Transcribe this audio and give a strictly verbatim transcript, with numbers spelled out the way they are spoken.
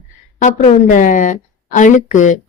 அப்புறம் இந்த அழுக்கு.